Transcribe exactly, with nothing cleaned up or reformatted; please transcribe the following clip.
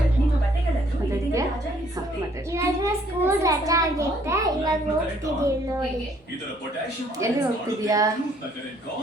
ಮಾತಾಡ್ತೀಯಾ? ಹಾಂ, ಮಾತಾಡಿ. ಇವಾಗ ಸ್ಕೂಲ್ ರಜಾ ಆಗೈತೆ, ಇವಾಗ ಹೋಗ್ತಿದೀವಿ ನೋಡಿ. ಎಲ್ಲಿ ಹೋಗ್ತಿದ್ಯಾ?